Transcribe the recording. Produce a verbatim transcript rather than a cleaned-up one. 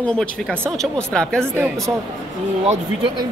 Alguma modificação? Deixa eu mostrar, porque às vezes tem o pessoal... O áudio vídeo é.